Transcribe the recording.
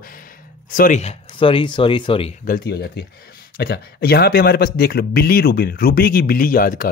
Sorry sorry sorry sorry, गलती हो जाती है। अच्छा, यहाँ पे हमारे पास देख लो बिलीरुबिन, रूबी की बिल्ली याद कर।